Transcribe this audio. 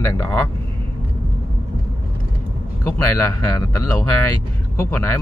Đèn đỏ. Khúc này là tỉnh lộ 2, khúc hồi nãy.